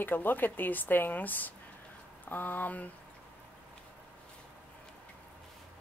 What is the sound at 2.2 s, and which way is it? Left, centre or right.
Speech, left.